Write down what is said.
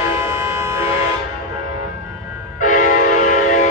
(no speech)